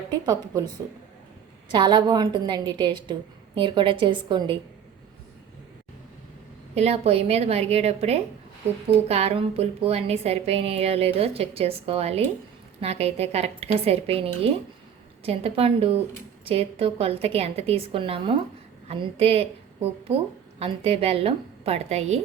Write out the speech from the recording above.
పప్పు పులుసు చాలా బాగుంటుందండి టేస్ట్. మీరు కూడా చేసుకోండి. ఇలా పొయ్యి మీద మరిగేటప్పుడే ఉప్పు, కారం, పులుపు అన్నీ సరిపోయినాయో లేదో చెక్ చేసుకోవాలి. నాకైతే కరెక్ట్గా సరిపోయినాయి. చింతపండు చేత్తో కొలతకి ఎంత తీసుకున్నామో అంతే ఉప్పు, అంతే బెల్లం పడతాయి.